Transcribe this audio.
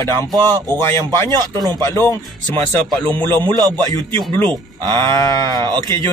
Pada hampa, orang yang banyak tolong Pak Long semasa Pak Long mula-mula buat YouTube dulu. Okey, jom.